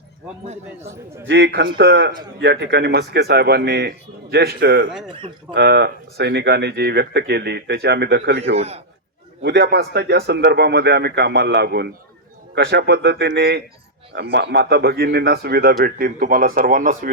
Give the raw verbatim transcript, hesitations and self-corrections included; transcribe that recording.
जी खंत या ठिकाणी म्हस्के साहेबांनी, ज्येष्ठ अ, सैनिकांनी जी व्यक्त केली, त्याची आम्ही दखल घेऊन उद्यापासून या संदर्भामध्ये आम्ही कामाला लागून कशा पद्धतीने मा- माता भगिनींना सुविधा भेटतील, तुम्हाला सर्वांना सुविधा.